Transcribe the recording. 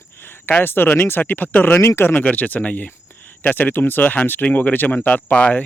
काय असतं, रनिंगसाठी फक्त रनिंग करणं गरजेचं नाही आहे. त्यासाठी तुमचं हॅमस्ट्रिंग वगैरे जे म्हणतात, पाय.